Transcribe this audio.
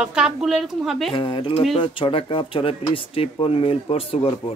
কাপগুলো এরকম হবে। হ্যাঁ, এটা হলো আপনার 6টা কাপ, 6টা পিস, টিপন, মিল পট, সুগার পট।